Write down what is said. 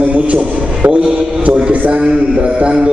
Mucho hoy porque están tratando.